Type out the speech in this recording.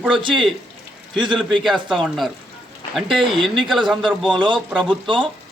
ఇప్పుడు వచ్చి ఫీజులు పీకేస్తా ఉన్నారు. అంటే ఎన్నికల సందర్భంలో ప్రభుత్వం